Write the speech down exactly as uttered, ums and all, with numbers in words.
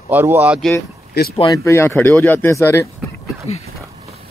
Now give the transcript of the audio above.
और वो आके इस पॉइंट पे यहाँ खड़े हो जाते हैं सारे।